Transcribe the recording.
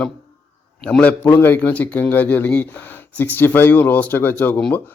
നമ്മളെപ്പോഴും കഴിക്കുന്ന ചിക്കൻ കറി അല്ലെങ്കിൽ 65 റോസ്റ്റൊക്കെ വെച്ച് നോക്കുമ്പോൾ.